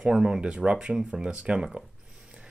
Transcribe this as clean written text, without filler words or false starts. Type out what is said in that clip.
Hormone disruption from this chemical.